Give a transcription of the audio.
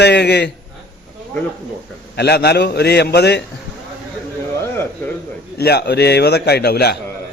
അല്ല, എന്നാലും ഒരു 80 ഇല്ല, ഒരു 70ഒക്കെ ആയിണ്ടാവും അല്ലേ?